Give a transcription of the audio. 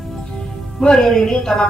เมื่อเร็วๆนี้ต